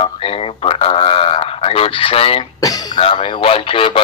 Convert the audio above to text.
I mean? But I hear what you're saying. You know what I mean? Why you care about